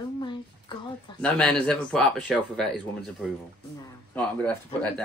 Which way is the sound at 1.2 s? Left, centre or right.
Centre.